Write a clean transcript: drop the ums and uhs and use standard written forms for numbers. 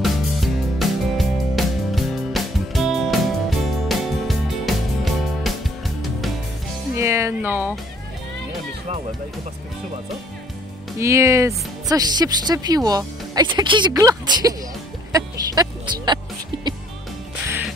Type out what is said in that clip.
Nie no. Nie, myślałem, i chyba spieprzyła, co? Jest, coś się przyczepiło. A i jakiś glot się przyczepił.